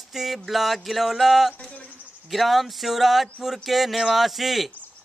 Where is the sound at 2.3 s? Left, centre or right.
Centre.